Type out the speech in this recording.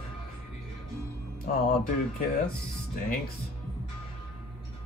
Oh, dude, that stinks.